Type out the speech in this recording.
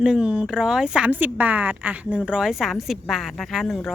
130 บาทอ่ะ130 บาทนะคะ